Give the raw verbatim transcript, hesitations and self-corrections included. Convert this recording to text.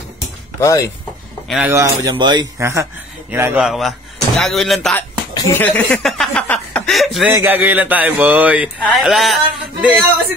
Boy, ginagawa ko ba dyan, boy? Ginagawa ko ba? Gagawin lang tayo. Hindi, gagawin lang tayo, boy. Ala, hindi. Kasi.